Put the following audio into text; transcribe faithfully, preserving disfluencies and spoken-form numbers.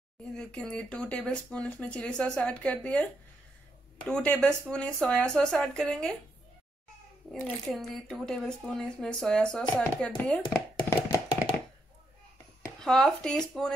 ये देखें जी, to table spoon इसमें chilli sauce add कर दिया। To table spoon he soya sauce add करेंगे। ये देखें जी, to table spoon इसमें soya sauce add कर दिया। Half teaspoon.